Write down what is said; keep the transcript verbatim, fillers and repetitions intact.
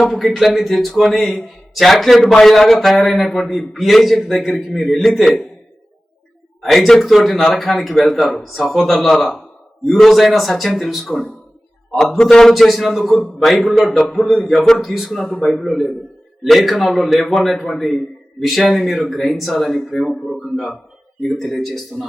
కిట్లన్నీ తెచ్చుకొని chocolate boy లాగా తయారైనటువంటి పిఐజెక్ దగ్గరికి మీరు వెళితే ఐజక్ తోటి నరకానికి వెళ్తారు. సహోదరులారా, ఈ రోజైనా సత్యం తెలుసుకోండి. అద్భుతాలు చేసినందుకు బైబిల్లో డబ్బులు ఎవరు తీసుకున్నట్టు బైబిల్లో లేదు, లేఖనాల్లో లేవు అనేటువంటి విషయాన్ని మీరు గ్రహించాలని ప్రేమపూర్వకంగా మీకు తెలియజేస్తున్నాను.